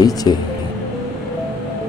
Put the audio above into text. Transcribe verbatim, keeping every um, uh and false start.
C.